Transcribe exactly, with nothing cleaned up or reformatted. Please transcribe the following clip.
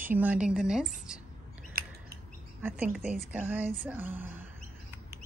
She minding the nest? I think these guys are.